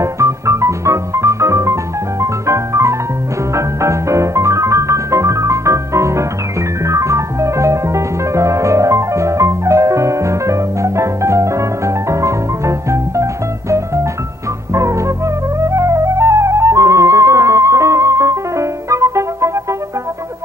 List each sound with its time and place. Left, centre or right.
0.0 s music: right
15.6 s flute: right